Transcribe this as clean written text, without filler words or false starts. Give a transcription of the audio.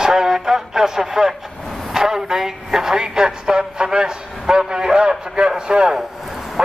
So it doesn't just affect Tony. If he gets done for this, they'll be out to get us all.